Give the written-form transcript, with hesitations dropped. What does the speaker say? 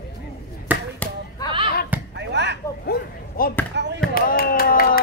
Hay quá.